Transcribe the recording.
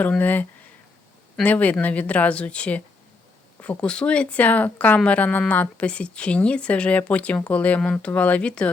Не видно відразу, чи фокусується камера на надписі, чи ні. Це вже я потім, коли монтувала відео,